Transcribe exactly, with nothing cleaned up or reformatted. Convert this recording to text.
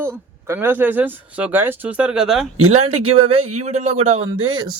Congratulations. So guys, చూసారు కదా, ఇలాంటి గివ్ అవే ఈ వీడియోలో కూడా ఉంది.